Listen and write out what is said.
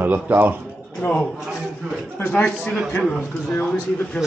I look down. No. It's nice to see the pillars because they only see the pillars.